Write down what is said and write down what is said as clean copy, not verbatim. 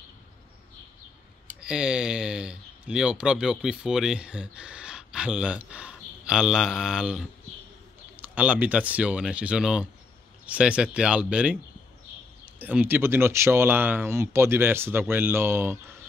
E li ho proprio qui fuori all'abitazione. Ci sono 6-7 alberi, è un tipo di nocciola un po' diverso da quello.